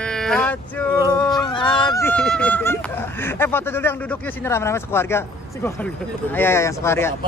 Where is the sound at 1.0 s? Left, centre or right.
Centre.